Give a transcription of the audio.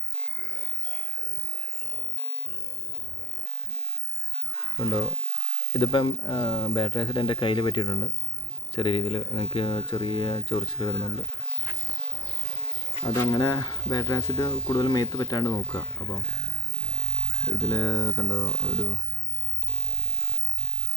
കണ്ടോ, ഇതിപ്പം battery acid എൻ്റെ കയ്യിൽ പറ്റിയിട്ടുണ്ട്. ചെറിയ രീതിയിൽ നിങ്ങൾക്ക് ചെറിയ ചൊറിച്ചിൽ വരുന്നുണ്ട്. അതങ്ങനെ ബാറ്ററി ആസിഡ് കൂടുതൽ മേത്ത് പറ്റാണ്ട് നോക്കുക. അപ്പം ഇതിൽ കണ്ടോ ഒരു.